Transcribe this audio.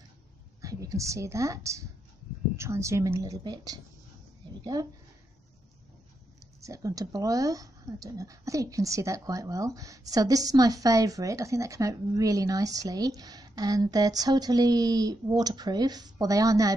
I hope you can see that. Try and zoom in a little bit. There we go. Is that going to blur? I don't know. I think you can see that quite well. So this is my favourite. I think that came out really nicely. And they're totally waterproof. Well, they are now.